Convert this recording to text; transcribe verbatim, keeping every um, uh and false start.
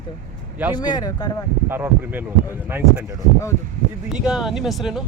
ಯಾವ? Premier Karwar. Karwar premier ಓದ್ತಾ ಇದೆ, ನೈನ್ತ್ ಸ್ಟ್ಯಾಂಡರ್ಡ್. ಹೌದು. ಇದು ಈಗ ನಿಮ್ಮ ಹೆಸರೇನು?